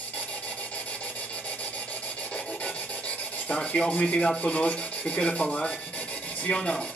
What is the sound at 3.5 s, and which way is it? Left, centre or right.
Rub, left.